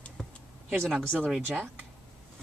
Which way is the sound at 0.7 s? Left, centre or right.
Centre.